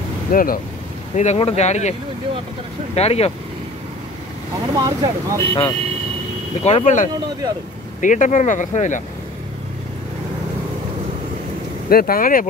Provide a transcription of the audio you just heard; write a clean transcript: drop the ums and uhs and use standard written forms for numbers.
ഇത് കണ്ടോ, നീ ഇതങ്ങോട്ടും ചാടിക്കേ, ചാടിക്കോ. ആ, ഇത് കുഴപ്പമില്ല, തീട്ടപ്പറമ്പാ, പ്രശ്നമില്ല. ഇത് താഴെ.